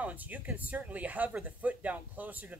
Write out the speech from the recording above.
You can certainly hover the foot down closer to